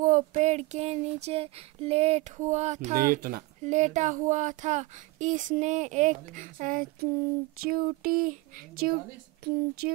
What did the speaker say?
वो पेड़ के नीचे लेटा हुआ था। इसने एक चींटी।